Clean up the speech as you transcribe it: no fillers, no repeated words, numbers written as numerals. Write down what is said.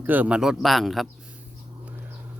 เกอร์มาลดบ้างครับ